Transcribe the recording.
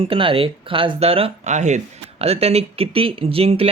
जिंकणारे खासदार आहेत. आता त्यांनी किती जिंकले?